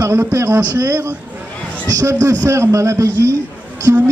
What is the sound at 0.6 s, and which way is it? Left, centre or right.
A man's voice, right.